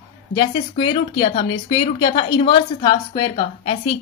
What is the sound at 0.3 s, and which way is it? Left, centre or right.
Speech, centre.